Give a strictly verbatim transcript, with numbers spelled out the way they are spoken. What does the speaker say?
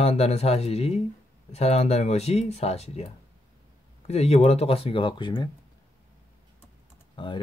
사랑한다는 사실이, 사랑한다는 것이 사실이야. 그죠? 이게 뭐랑 똑같습니까? 바꾸시면? 아,